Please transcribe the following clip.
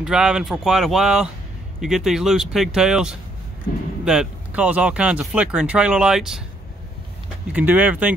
Driving for quite a while, you get these loose pigtails that cause all kinds of flickering trailer lights. You can do everything.